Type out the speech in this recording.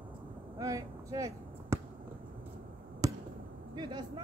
Alright, check. Dude, that's not.